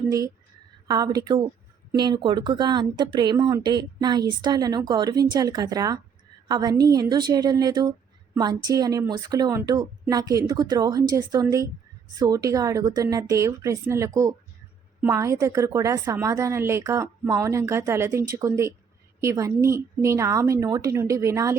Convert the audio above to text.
ఆవిడకు నేను కొడుకుగా అంత ప్రేమ ఉంటే నా ఇష్టాలను గౌరవించాలి కదరా. అవన్నీ ఎందుకు చేయడం లేదు? మంచి అనే ముసుగులో ఉంటూ నాకెందుకు ద్రోహం చేస్తుంది? సూటిగా అడుగుతున్న దేవ్ ప్రశ్నలకు మాయ దగ్గర కూడా సమాధానం లేక మౌనంగా తలదించుకుంది. ఇవన్నీ నేను ఆమె నోటి నుండి వినాలి.